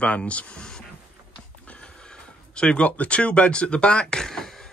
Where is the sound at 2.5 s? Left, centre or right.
Left.